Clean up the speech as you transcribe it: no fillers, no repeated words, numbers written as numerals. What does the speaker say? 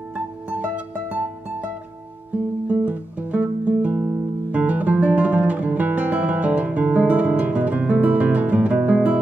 (no speech)